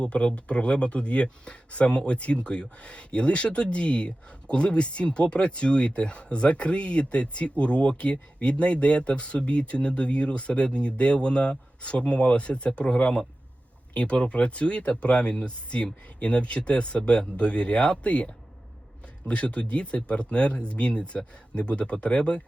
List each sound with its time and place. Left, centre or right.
0.0 s speech: left